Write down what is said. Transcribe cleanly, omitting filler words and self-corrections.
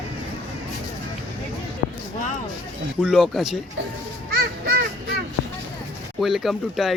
Bullock আছে। Welcome to.